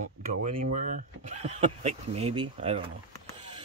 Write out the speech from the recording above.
Go anywhere. Like maybe, I don't know.